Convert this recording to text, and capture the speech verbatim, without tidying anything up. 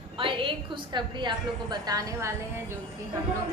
और एक खुशखबरी आप लोग को बताने वाले हैं जो कि हम लोग।